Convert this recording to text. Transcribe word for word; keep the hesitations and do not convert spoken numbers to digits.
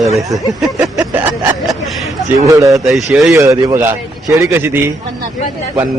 चिबोड ताई, शेळी आहे ती बघा. शेळी कशी ती? पन्नास.